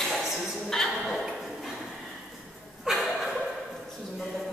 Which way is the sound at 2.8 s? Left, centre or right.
Centre.